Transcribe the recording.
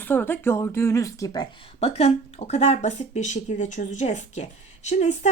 Soruda gördüğünüz gibi. Bakın o kadar basit bir şekilde çözeceğiz ki. Şimdi ister